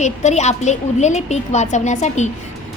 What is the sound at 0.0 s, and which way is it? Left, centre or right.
A woman's voice, left.